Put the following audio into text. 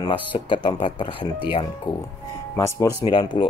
Masuk ke tempat perhentianku. Mazmur 94